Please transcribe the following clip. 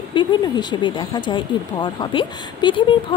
বিভিন্ন হিসেবে দেখা যায় এর ভর হবে পৃথিবীর ভর।